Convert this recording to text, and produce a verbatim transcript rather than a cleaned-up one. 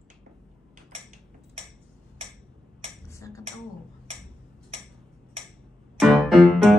สกาโต